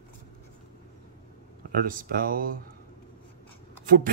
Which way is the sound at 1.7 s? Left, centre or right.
Right.